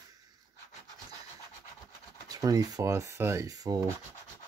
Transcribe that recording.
25, 34.